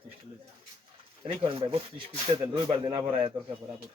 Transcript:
তাহলে করেন ভাই, 32 পিস দিয়ে দেন, রবিবার দিন আবার আয়া দরকার পড়ে আবার।